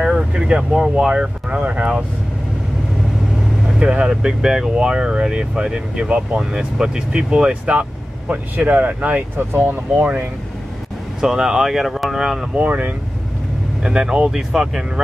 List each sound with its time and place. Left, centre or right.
0.3 s speech: centre
3.8 s speech: centre; by 10.2 s right
11.1 s speech: centre
12.5 s speech: right
13.8 s speech: centre